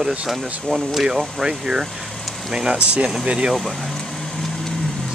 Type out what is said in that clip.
Notice on this one wheel right here, you may not see it in the video, but